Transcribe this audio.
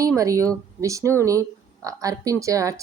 మరియు విష్ణువుని.